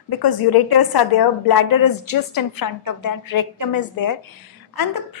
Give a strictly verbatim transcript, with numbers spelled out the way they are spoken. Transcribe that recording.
Because ureters are there, bladder is just in front of that, rectum is there, and the